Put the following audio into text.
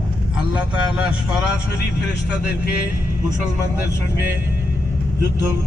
আল্লাহ তাআলা সরাসরি ফেরেশতাদেরকে মুসলমানদের সঙ্গে যুদ্ধ।